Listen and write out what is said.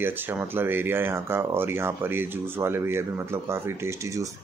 अच्छा मतलब एरिया है यहाँ का। और यहाँ पर ये जूस वाले भैया भी मतलब काफ़ी टेस्टी जूस।